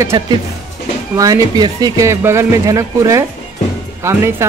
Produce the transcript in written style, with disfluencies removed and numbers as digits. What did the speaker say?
36 वाहिनी PSC के बगल में झनकपुर है। आमने।